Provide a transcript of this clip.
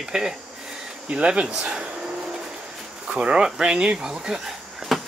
Pair. 11s. Quite alright, brand new by look at it.